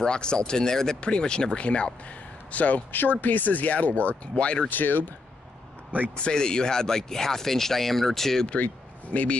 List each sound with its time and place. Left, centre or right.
0.0 s speech: centre
2.5 s speech: left
4.6 s speech: left
6.1 s speech: centre
8.5 s speech: left